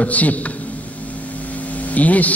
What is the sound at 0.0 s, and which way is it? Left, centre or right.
Speech, left.